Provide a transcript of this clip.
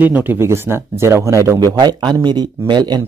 नटिफिकेसना जेराव होनाय दं बेवहाय आनमेरि मेल एन्ड।